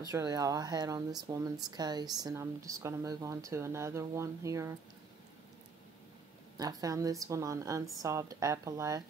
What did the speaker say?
Was really all I had on this woman's case, and I'm just going to move on to another one here. I found this one on Unsolved Appalachia.